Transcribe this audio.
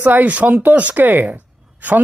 সন্তোষকে।